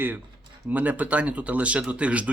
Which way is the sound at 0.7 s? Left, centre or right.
Right.